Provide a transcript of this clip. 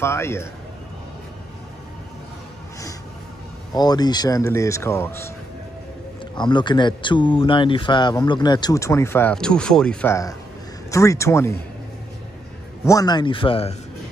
Fire. All these chandeliers cost. I'm looking at $295. I'm looking at $225, $245, $320, $195.